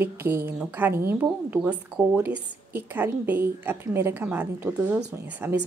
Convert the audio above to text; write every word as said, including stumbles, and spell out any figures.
Cliquei no carimbo, duas cores e carimbei a primeira camada em todas as unhas. A mesma